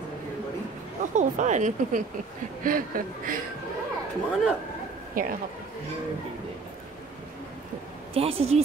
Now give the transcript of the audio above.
Oh, fun. Come on up. Here, I'll help you. Dash, did you